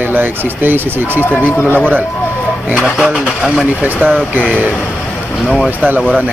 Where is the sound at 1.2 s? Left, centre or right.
Left.